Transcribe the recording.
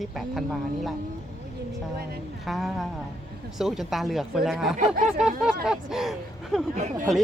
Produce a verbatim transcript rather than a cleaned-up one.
ที่ แปด ธันวานี่แหละ ยินดีด้วยนะคะ ค่ะ สู้จนตาเหลือกไปแล้วค่ะ ใช่ใช่ ผลิ